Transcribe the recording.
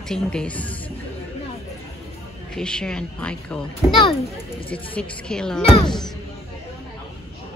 This No. Fisher and Paykel. No. Is it 6 kilos? No.